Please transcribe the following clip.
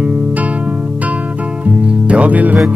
Jag vill väcka.